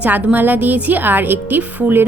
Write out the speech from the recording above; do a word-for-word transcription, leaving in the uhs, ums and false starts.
চাঁদমালা দিয়েছি আর একটি ফুলের।